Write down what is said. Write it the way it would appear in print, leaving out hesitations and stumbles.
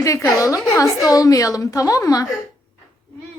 Evde kalalım, hasta olmayalım, tamam mı?